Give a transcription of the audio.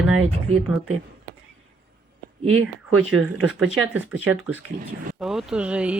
Починають квітнути. І хочу розпочати спочатку з квітів. От уже і